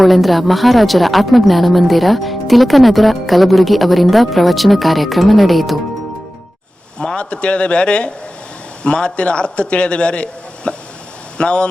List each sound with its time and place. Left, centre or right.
0.0 s a woman's voice: centre
7.0 s a man's voice: left